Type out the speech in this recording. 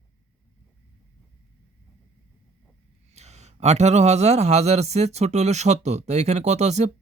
18,000, হাজার চেয়ে ছোট হলো শত, তাই এখানে কত আছে?